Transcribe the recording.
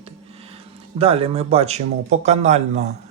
Далі ми бачимо поканально.